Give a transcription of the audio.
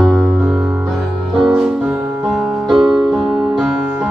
(no speech)